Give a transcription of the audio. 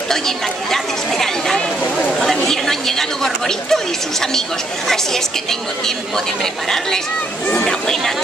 Estoy en la ciudad Esmeralda. Todavía no han llegado Gorgorito y sus amigos, así es que tengo tiempo de prepararles una buena.